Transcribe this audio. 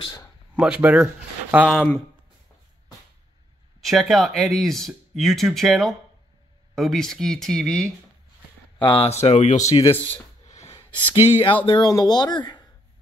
Much better. Check out Eddie's YouTube channel, Aubey Ski TV. So you'll see this ski out there on the water.